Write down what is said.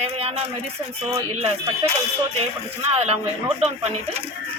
தேவையான மெடிசன்ஸோ இல்லை ஸ்பெக்டக்கல்ஸோ தேவைப்பட்டுச்சுன்னா அதில் அவங்க நோட் டவுன் பண்ணிவிட்டு.